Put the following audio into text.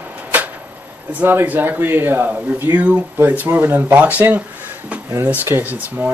It's not exactly a review, but it's more of an unboxing. And in this case, it's more